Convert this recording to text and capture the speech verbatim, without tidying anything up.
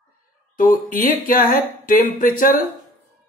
तो ये क्या है, टेम्परेचर।